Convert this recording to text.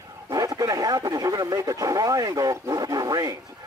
What's going to happen is you're going to make a triangle with your reins.